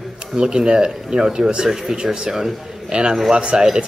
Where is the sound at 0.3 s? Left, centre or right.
Centre.